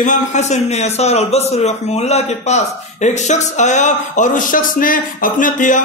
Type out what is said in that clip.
इमाम हसन इब्न यसार अल-बसरी रहमहुल्लाह के पास एक शख्स आया और उस शख्स ने अपने क़ियाम।